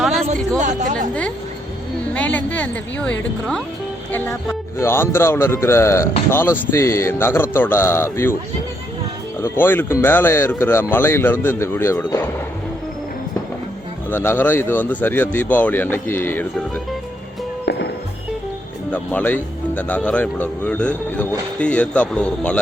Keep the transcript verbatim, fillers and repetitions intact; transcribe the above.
காளஹஸ்தி கோபுரத்துலேருந்து மேலேருந்து அந்த வியூ எடுக்கிறோம் எல்லா. இது ஆந்திராவில் இருக்கிற காளஹஸ்தி நகரத்தோட வியூ. அந்த கோயிலுக்கு மேலே இருக்கிற மலையிலேருந்து இந்த வீடியோ எடுக்கிறோம். அந்த நகரம் இது வந்து சரியாக தீபாவளி அன்னைக்கு எடுக்கிறது. இந்த மலை, இந்த நகரம், இவ்வளோ வீடு, இதை ஒட்டி ஏத்தாப்புல ஒரு மலை.